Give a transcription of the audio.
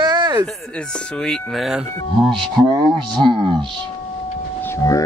It's sweet, man. Whose car is this?